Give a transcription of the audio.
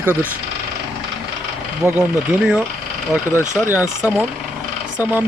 Dakikadır vagonda dönüyor arkadaşlar. Yani saman.